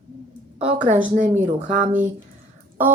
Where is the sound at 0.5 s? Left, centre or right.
Right.